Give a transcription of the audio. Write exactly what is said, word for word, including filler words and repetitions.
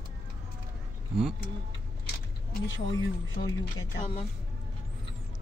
Hmm? Ini shoyu, shoyu kecap. Sama.